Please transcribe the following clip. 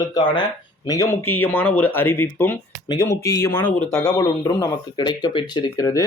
மிக முக்கியமான ஒரு அறிவிப்பும் மிக முக்கியமான ஒரு தகவல் ஒன்றும் நமக்கு கிடைக்க பெற்றிருக்கிறது.